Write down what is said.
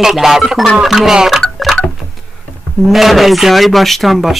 Eklenti kullan N. NVDA'yı baştan.